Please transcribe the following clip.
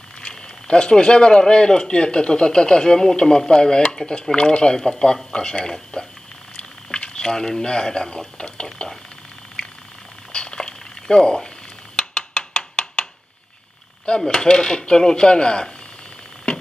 Tästä tuli sen verran reilusti, että tätä syö muutaman päivän. Ehkä tästä menee osa jopa pakkaseen, että saa nyt nähdä, mutta joo. Tämmöistä herkuttelua tänään.